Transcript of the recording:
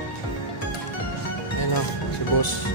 Ayun o, si boss.